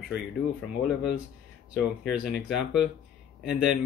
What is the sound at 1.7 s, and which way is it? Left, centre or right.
Speech, centre.